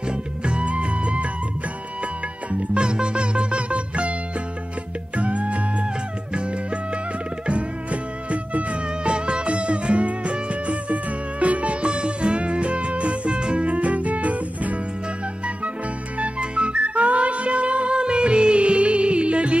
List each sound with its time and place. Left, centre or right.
0.1 s music: right
2.5 s music: right
5.1 s music: right
16.2 s music: right